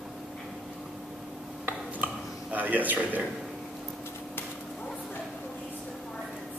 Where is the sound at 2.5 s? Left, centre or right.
Right.